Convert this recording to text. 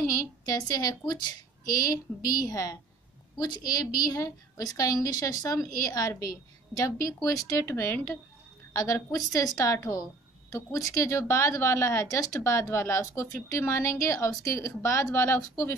ही जैसे है कुछ ए बी है, कुछ ए बी है, इसका इंग्लिश है सम A R B. जब भी कोई स्टेटमेंट अगर कुछ से स्टार्ट हो तो कुछ के जो बाद वाला है, जस्ट बाद वाला, उसको 50 मानेंगे और उसके बाद वाला उसको भी।